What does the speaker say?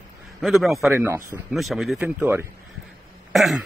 Noi dobbiamo fare il nostro, noi siamo i detentori.